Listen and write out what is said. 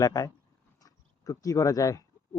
এলাকায়। তো কি করা যায়?